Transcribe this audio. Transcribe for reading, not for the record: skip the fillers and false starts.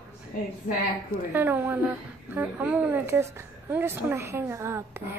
Exactly. I don't wanna. I'm just gonna hang up.